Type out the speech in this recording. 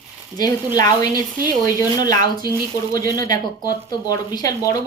যেহেতু লাউ এনেছি ওই জন্য লাউ চিংড়ি করবো জন্য দেখো কত বড়, বিশাল বড়।